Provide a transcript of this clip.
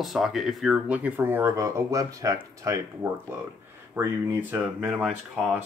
Socket if you're looking for more of a WebTech type workload, where you need to minimize cost.